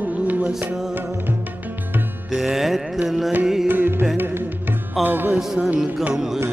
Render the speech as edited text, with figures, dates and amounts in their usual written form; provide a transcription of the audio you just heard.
වසා දෑත ලයේ බැඳ අවසන් ගමන.